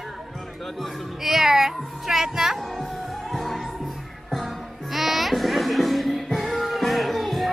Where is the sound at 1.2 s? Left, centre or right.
Centre.